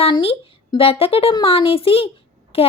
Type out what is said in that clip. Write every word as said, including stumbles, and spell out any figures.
వెతకడం మానేసి.